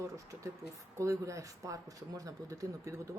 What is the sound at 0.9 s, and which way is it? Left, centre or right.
Speech, right.